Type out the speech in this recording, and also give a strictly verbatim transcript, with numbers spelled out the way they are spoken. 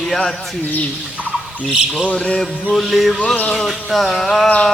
আছি, কি করে ভুলিব তা।